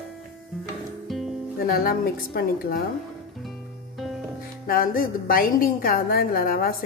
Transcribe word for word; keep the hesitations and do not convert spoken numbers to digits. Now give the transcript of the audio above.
இதை நல்லா மிக்ஸ் பண்ணிக்கலாம். நான் வந்து இது பைண்டிங்காக தான் இதில் ரவா.